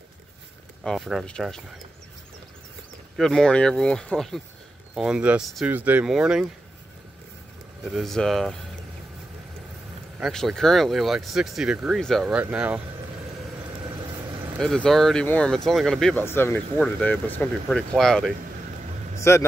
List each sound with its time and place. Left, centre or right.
0.8 s speech: centre
3.2 s speech: centre
7.8 s speech: centre
10.1 s speech: centre
13.8 s vehicle: centre
14.6 s speech: centre
19.1 s vehicle: centre